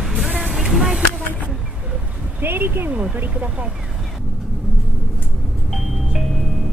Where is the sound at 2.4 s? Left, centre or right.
Right.